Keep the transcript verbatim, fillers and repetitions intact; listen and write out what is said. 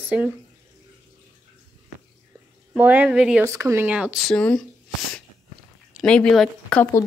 More videos coming out soon. Maybe like a couple.